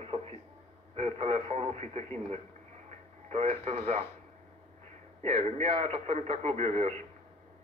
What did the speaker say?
Telefonów i tych innych. To jestem za. Nie wiem, ja czasami tak lubię, wiesz.